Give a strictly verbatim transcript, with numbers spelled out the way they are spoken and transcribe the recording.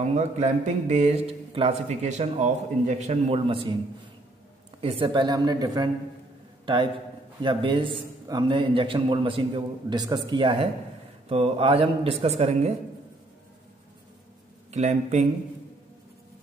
Clamping based classification of injection mould machine. इससे पहले हमने डिफरेंट टाइप या बेस हमने injection mould machine के डिस्कस किया है, तो आज हम डिस्कस करेंगे क्लैंपिंग।